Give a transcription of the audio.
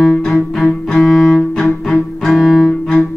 (no speech)